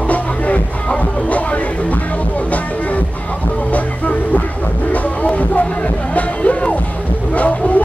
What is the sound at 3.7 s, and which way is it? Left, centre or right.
Vehicle, left.